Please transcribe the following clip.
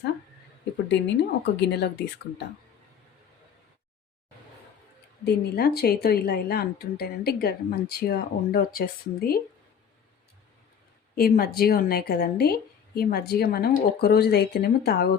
ఇప్పుడు దీన్ని ఒక గిన్నెలోకి తీసుకుంటా. దీన్ని ఇలా చేయితో ఇలా ఇలా అంటుంటేనంటే మంచిగా ఉండ వచ్చేస్తుంది. ఈ మజ్జిగ ఉన్నాయి కదండి, ఈ మజ్జిగ మనం ఒక్క రోజుదైతేనేమో తాగొచ్చు.